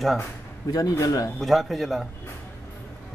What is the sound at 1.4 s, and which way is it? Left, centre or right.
Speech, centre.